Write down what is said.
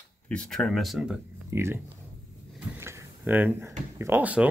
Piece of trim missing, but easy. Then you've also